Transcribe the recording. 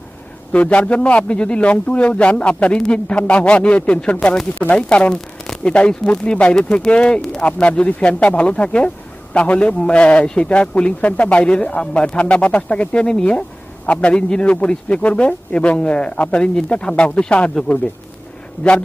তো যার জন্য আপনি যদি লং ট্যুরেও যান, আপনার ইঞ্জিন ঠান্ডা হওয়া নিয়ে টেনশন করার কিছু নাই, কারণ এটা স্মুথলি বাইরে থেকে আপনার যদি ফ্যানটা ভালো থাকে তাহলে সেটা কুলিং ফ্যানটা বাইরের ঠান্ডা বাতাসটাকে টেনে নিয়ে আপনার ইঞ্জিনের উপর স্প্রে করবে এবং আপনার ইঞ্জিনটা ঠান্ডা হতে সাহায্য করবে। যার